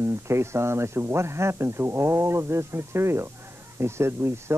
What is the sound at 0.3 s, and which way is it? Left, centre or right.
Speech, right.